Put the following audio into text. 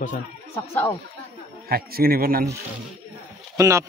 Saksao. Hai, singini bornan.